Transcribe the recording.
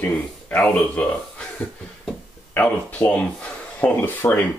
Out of plumb on the frame.